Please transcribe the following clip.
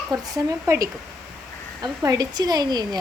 കുറച്ച് സമയം പഠിക്കും. അപ്പോൾ പഠിച്ച് കഴിഞ്ഞ് കഴിഞ്ഞാൽ.